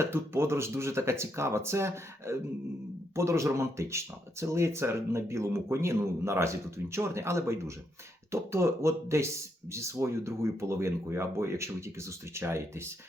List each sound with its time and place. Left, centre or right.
0.0 s speech: right